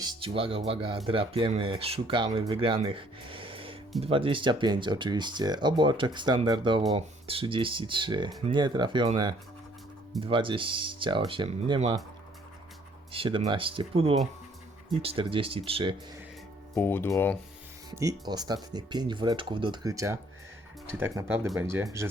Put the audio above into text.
Uwaga, uwaga, drapiemy, szukamy wygranych. 25 oczywiście, oboczek standardowo, 33 nietrafione, 28 nie ma, 17 pudło i 43 pudło. I ostatnie 5 woreczków do odkrycia, czyli tak naprawdę będzie, że